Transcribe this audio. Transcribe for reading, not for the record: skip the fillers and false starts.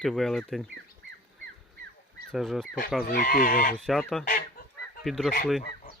Велетень. Це вже ось показує, які вже гусята підросли.